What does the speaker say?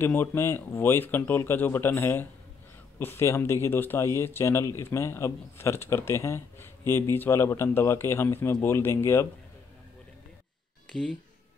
Remote में voice control का जो बटन है उससे हम देखिए दोस्तों, आइए चैनल इसमें अब सर्च करते हैं। ये बीच वाला बटन दबा के हम इसमें बोल देंगे अब कि।